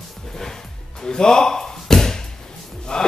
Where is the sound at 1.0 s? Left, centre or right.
Centre.